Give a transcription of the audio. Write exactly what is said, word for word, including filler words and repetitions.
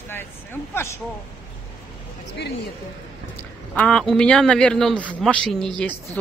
Он пошел. А теперь нету. А у меня, наверное, он в машине есть.